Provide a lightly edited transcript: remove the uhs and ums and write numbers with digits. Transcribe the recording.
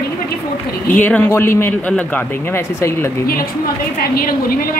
But ये fold करेगी। ये रंगोली में लगा देंगे, वैसे सही लगेगी। ये लक्ष्मी माता के पैर ये रंगोली में लगा।